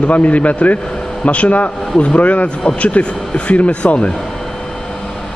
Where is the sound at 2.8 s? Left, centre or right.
Left.